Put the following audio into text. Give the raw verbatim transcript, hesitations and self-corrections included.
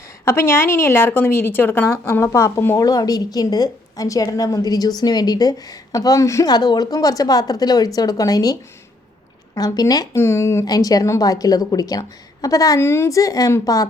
അപ്പം ഞാനിനി എല്ലാവർക്കും ഒന്ന് വീതിച്ച് കൊടുക്കണം. നമ്മളെ പാപ്പ മോളും അവിടെ ഇരിക്കുന്നുണ്ട് അൻഷേട്ടന്റെ മുന്തിരി ജ്യൂസിന് വേണ്ടിയിട്ട്. അപ്പം അത് ഓൾക്കും കുറച്ച് പാത്രത്തിൽ ഒഴിച്ചു കൊടുക്കണം ഇനി. പിന്നെ അൻഷേട്ടനും ബാക്കിയുള്ളത് കുടിക്കണം. അപ്പോൾ അത് അഞ്ച് പാത്രം.